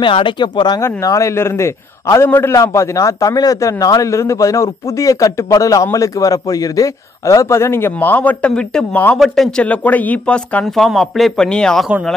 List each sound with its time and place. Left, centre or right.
0.0 s speech: left
0.7 s a man's voice: left
2.5 s a man's voice: left; by 9.0 s centre
9.2 s speech: centre
9.6 s speech: centre